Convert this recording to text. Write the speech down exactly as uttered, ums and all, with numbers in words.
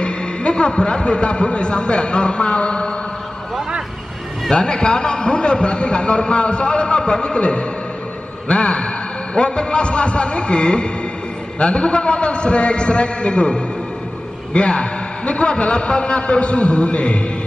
Niku berarti tabungnya sampai normal. Dan nek gak ono ambune berarti gak normal. Soalnya napa niki lho? Nah, wonten las-lasan niki. Nah, niku kan wonten srek-srek niku. Ya, niku adalah pengatur suhune.